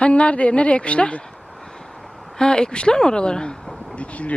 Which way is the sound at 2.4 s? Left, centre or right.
Left.